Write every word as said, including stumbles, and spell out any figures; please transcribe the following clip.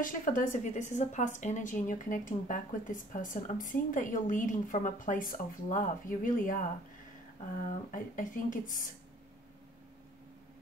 Especially for those of you, this is a past energy and you're connecting back with this person. I'm seeing that you're leading from a place of love. You really are. Um, I, I think it's...